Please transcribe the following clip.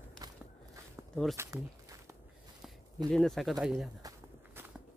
ತೋರಿಸ್ತೀನಿ. ಇಲ್ಲಿಂದ ಸಖತ್ತಾಗಿದೆ ಅದು.